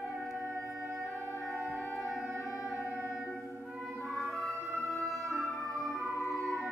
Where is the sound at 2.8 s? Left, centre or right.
Right.